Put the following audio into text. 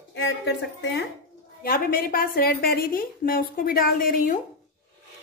Add कर सकते हैं। यहाँ पे मेरे पास रेड बेरी थी, मैं उसको भी डाल दे रही हूँ।